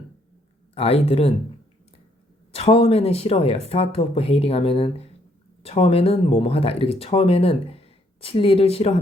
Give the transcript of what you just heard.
아이들은 처음에는 싫어해요. Start off hating 하면은 처음에는 뭐뭐 하다. 이렇게 처음에는 칠리를 싫어합니다.